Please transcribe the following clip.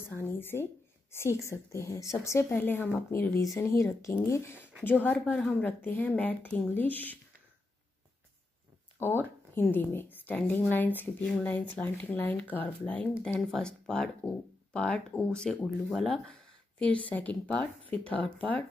आसानी से सीख सकते हैं। सबसे पहले हम अपनी रिवीजन ही रखेंगे जो हर बार हम रखते हैं मैथ, इंग्लिश और हिंदी में। Standing line, sleeping line, slanting line, curve line, then first part O से उल्लू वाला, फिर सेकंड पार्ट, फिर थर्ड पार्ट।